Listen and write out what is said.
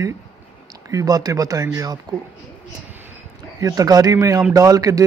की बातें बताएंगे आपको। ये तगारी में हम डाल के दे।